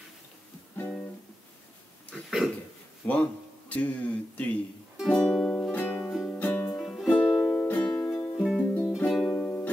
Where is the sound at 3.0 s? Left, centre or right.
Left.